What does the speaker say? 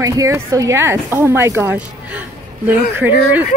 Right here, so yes. Oh my gosh. Little critters.